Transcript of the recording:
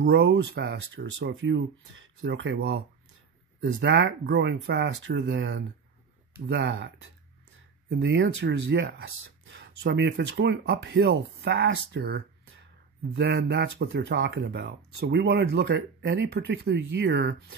Grows faster. So if you said, okay, well, is that growing faster than that? And the answer is yes. So, I mean, if it's going uphill faster, then that's what they're talking about. So we want to look at any particular year.